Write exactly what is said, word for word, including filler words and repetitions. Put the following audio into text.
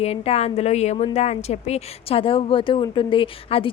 ఏంటా అందులో ఏముందా అని చెప్పి చదవబోతూ ఉంటుంది. అది.